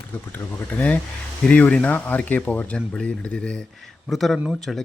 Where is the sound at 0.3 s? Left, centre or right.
Left; by 3.7 s centre.